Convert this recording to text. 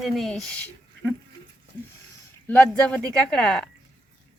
জিনিস, লজ্জাপতি কাঁকড়া।